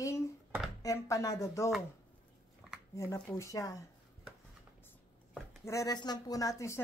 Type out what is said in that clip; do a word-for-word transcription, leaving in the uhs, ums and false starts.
Empanada dough. Yan na po siya. Ire-rest lang po natin siya.